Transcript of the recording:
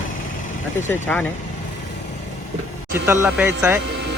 अतिशय छान आहे. शीतलला प्यायचं आहे.